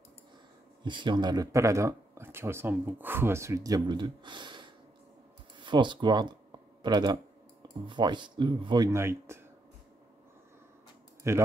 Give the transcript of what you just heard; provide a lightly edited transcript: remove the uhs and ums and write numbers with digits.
Ici, on a le paladin qui ressemble beaucoup à celui de Diablo 2. Force Guard, Paladin, Void Knight. Et là,